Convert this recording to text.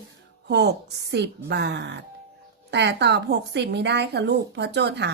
60 บาท แต่ตอบ 60 ไม่ได้ค่ะลูก เพราะโจทย์ถาม